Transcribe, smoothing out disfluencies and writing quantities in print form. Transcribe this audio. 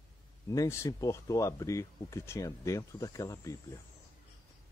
Nem se importou abrir o que tinha dentro daquela Bíblia.